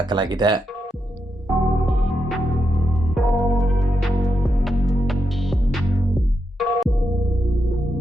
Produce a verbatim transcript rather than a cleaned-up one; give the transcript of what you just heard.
ದಾಖಲಾಗಿದೆ.